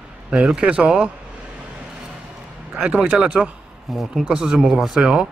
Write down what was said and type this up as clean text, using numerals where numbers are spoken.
네, 이렇게 해서 깔끔하게 잘랐죠? 뭐 돈가스 좀 먹어봤어요.